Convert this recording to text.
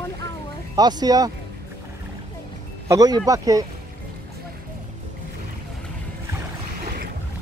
Asia, I got your bucket.